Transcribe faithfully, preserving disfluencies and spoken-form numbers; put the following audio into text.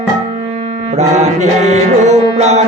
প্রাণের প্রাণ।